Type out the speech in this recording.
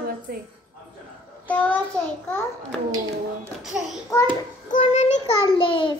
आहे. तवाच आहे का? हो. कोणाने काढले?